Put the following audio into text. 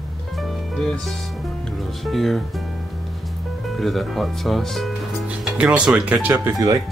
This, noodles here, a bit of that hot sauce. You can also add ketchup if you like.